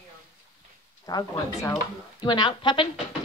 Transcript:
Dog wants out. You want out, Pepin?